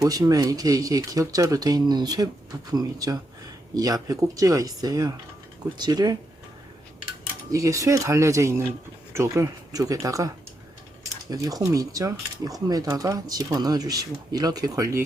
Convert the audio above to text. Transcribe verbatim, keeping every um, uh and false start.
보시면 이렇게 이게 기역자로 되어 있는 쇠 부품이 있죠. 이 앞에 꼭지가 있어요. 꼭지를 이게 쇠 달려져 있는 쪽을 쪽에다가 여기 홈이 있죠. 이 홈에다가 집어넣어 주시고 이렇게 걸리.